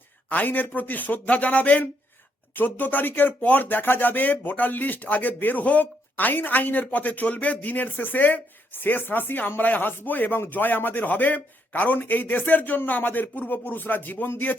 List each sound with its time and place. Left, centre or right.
0.3 s speech: left